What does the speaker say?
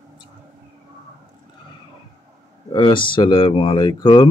Assalamualaikum.